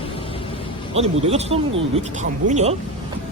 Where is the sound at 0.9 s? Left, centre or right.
Centre.